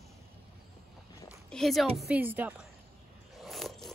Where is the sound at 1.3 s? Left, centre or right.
Centre.